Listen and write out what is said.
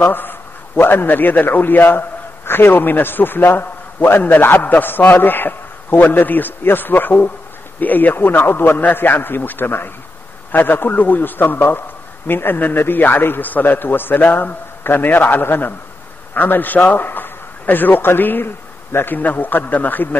وأن اليد العليا خير من السفلى، وأن العبد الصالح هو الذي يصلح لأن يكون عضوا نافعا في مجتمعه. هذا كله يستنبط من أن النبي عليه الصلاة والسلام كان يرعى الغنم، عمل شاق، أجر قليل، لكنه قدم خدمة.